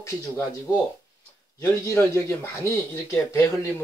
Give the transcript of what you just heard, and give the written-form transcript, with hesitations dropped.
높이 줘가지고 열기를 여기 많이 이렇게 배흘림을.